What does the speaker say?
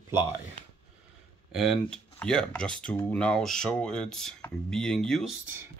And yeah, just to now show it being used.